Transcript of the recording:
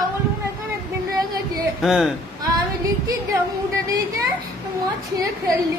এখানে বেঁধে রেখেছে। হ্যাঁ। আর আমি লিখছি, জামু উঠে দিয়েছে, মা ছিঁড়ে ফেললি।